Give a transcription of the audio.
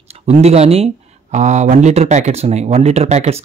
ఉంది కానీ 1 litre packets ఉన్నాయి. 1 litre packets.